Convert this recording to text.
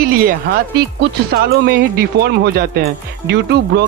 इसीलिए हाथी कुछ सालों में ही डिफॉर्म हो जाते हैं ड्यू टू।